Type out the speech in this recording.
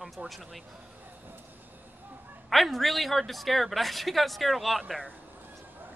Unfortunately. I'm really hard to scare, but I actually got scared a lot there.